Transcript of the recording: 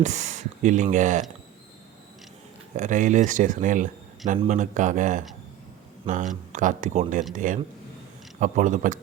இல்லைங்க. ரயில்வே ஸ்டேஷனில் நண்பனுக்காக நான் காத்து கொண்டிருந்தேன். அப்பொழுது.